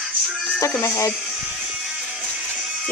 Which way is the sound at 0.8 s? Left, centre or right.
Left.